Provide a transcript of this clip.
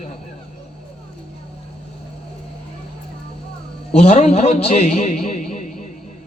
উদাহরণটা হচ্ছে।